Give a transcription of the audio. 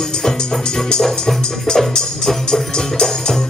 (no speech)